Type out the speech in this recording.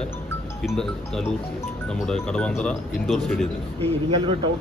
കലൂർ നമ്മുടെ കടവന്ത്ര ഇൻഡോർ സ്റ്റേഡിയത്തിൽ.